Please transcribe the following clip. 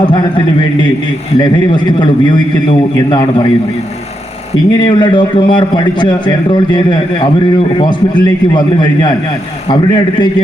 സമാധാനത്തിന് വേണ്ടി ലഹരി വസ്തുക്കൾ ഉപയോഗിക്കുന്നു എന്നാണ് പറയുന്നത്. ഇങ്ങനെയുള്ള ഡോക്ടർമാർ പഠിച്ച് എൻറോൾ ചെയ്ത് അവരൊരു ഹോസ്പിറ്റലിലേക്ക് വന്നു കഴിഞ്ഞാൽ അവരുടെ അടുത്തേക്ക്.